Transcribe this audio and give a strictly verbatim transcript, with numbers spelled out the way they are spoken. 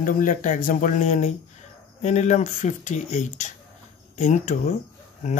Randomly একটা example নিয়ে নিই। নিয়ে নিলাম fifty eight into.